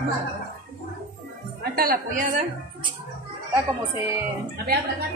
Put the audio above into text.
Ahí está la pollada. Está como se...